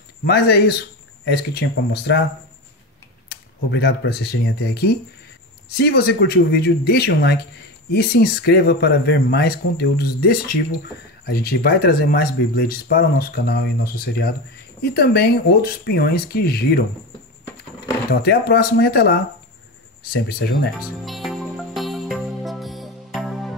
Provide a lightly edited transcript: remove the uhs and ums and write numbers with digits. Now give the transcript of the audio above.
Mas é isso que eu tinha para mostrar. Obrigado por assistirem até aqui. Se você curtiu o vídeo, deixe um like e se inscreva para ver mais conteúdos desse tipo. A gente vai trazer mais Beyblades para o nosso canal e nosso seriado e também outros pinhões que giram. Então até a próxima e até lá. Sempre sejam nerds.